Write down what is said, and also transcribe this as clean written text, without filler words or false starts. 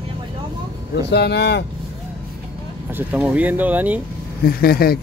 Rosana. Allá estamos viendo, Dani.